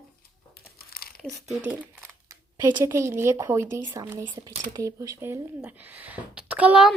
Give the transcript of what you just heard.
Göstereyim. Peçeteyi niye koyduysam, neyse peçeteyi boş verelim de. Tutkal.